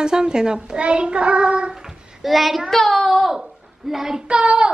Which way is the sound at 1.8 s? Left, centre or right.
Centre.